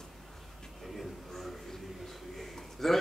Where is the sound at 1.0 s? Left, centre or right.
Centre.